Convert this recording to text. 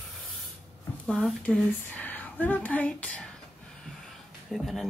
Loft is a little tight. We've got a